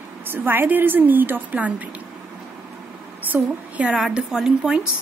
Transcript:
So why there is a need of plant breeding? So here are the following points.